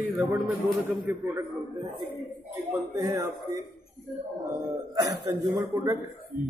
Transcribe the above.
रबड़ में दो रकम के प्रोडक्ट बनते हैं। एक बनते हैं आपके कंज्यूमर प्रोडक्ट।